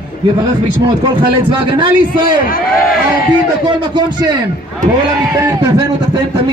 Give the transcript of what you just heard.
יברך וישמור את כל חיילי צבא הגנה לישראל, העומדים בכל מקום שהם, כל עמיתינו טובינו תחתיהם תמיד.